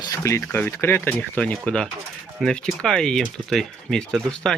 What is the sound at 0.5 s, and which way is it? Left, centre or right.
Speech, left.